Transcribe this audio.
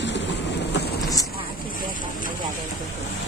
हाँ ठीक है,